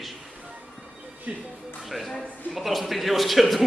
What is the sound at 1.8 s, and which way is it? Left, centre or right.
A man's voice, centre.